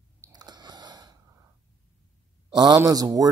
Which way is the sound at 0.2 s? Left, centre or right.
Right.